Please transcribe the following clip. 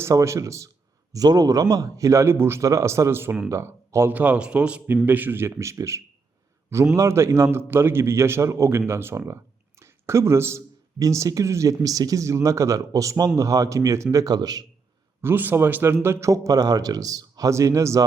Savaşırız. Zor olur ama hilali burçlara asarız sonunda. 6 Ağustos 1571. Rumlar da inandıkları gibi yaşar o günden sonra. Kıbrıs 1878 yılına kadar Osmanlı hakimiyetinde kalır. Rus savaşlarında çok para harcarız. Hazine.